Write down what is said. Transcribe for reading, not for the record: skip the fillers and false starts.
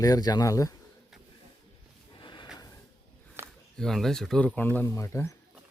లేరు జనాలు. ఇదిగోండి చుట్టూరు కొండలు అన్నమాట.